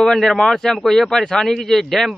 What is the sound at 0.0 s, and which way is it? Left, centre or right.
Speech, centre.